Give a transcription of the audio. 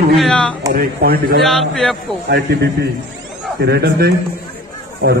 गया और एक पॉइंट गया CRPF को। ITBP के रेडर ने। और।